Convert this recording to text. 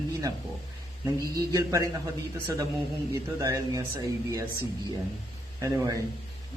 Hindi na po. Nanggigigil pa rin ako dito sa damukong ito dahil nga sa ABS-CBN. Anyway.